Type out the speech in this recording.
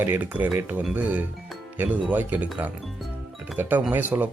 எடுக்கிற ரேட்டு வந்து 70 ரூபாய்க்கு எடுக்கிறாங்க. கிட்டத்தட்ட உண்மையை சொல்ல.